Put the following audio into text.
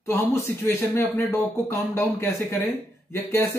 तो हम उस सिचुएशन में अपने डॉग को काम डाउन कैसे करें या कैसे